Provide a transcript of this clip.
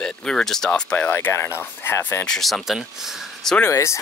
We were just off by like, I don't know, half inch or something. So anyways,